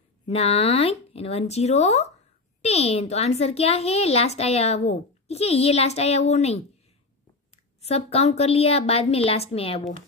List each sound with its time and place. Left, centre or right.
0.2 s speech: left